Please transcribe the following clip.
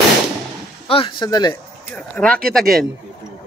Ah, sandali. Rocket again.